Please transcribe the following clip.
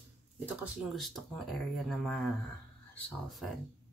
Ito kasi yung gusto kong area na ma-soften.